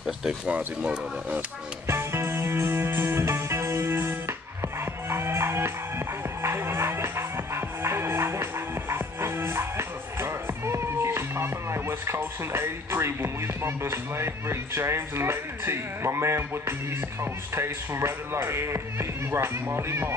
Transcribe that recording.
That's that Quasimoto, the unseen. Keep it poppin' like West Coast in 83 when we was bumpin' slavery. James and Lady T, my man with the East Coast taste from Red Alert. Pete Rock, Marley Marl.